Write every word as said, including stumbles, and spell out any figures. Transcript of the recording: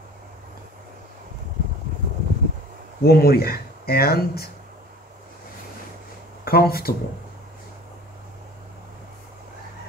ومريح and comfortable.